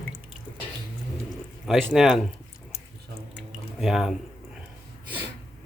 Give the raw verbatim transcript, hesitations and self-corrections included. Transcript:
Ayos na yan. Isang Ayan.